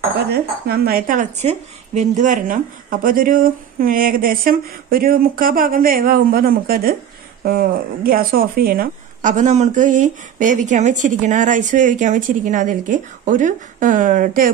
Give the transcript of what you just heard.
അപ്പോൾ അത് നന്നായി തിളച്ച് വെന്ത് വരണം. അപ്പോൾ അതൊരു ഏകദേശം ഒരു മുക്കാൽ ഭാഗം വേവാകുമ്പോൾ നമുക്കത് ഗ്യാസ് ഓഫ് ചെയ്യണം. അപ്പോൾ നമ്മൾക്ക് ഈ വേവിക്കാൻ വെച്ചിരിക്കണ റൈസ് വേവിക്കാൻ വെച്ചിരിക്കണ അതിലേക്ക് ഒരു ടേബിൾ